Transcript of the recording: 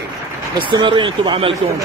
مستمرين أنتم بعملكم.